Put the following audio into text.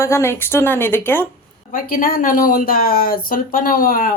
ಇವಾಗ ನೆಕ್ಸ್ಟು ನಾನು ಇದಕ್ಕೆ ಸಬ್ಬಕ್ಕಿನ ನಾನು ಒಂದು ಸ್ವಲ್ಪ ನಾವು.